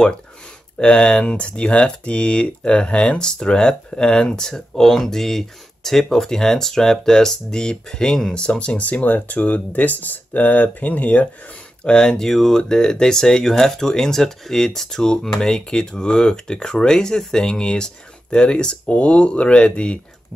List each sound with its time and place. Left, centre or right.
0.7 s speech: centre
11.8 s speech: centre